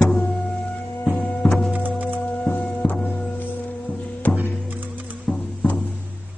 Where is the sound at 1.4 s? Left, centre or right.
Centre.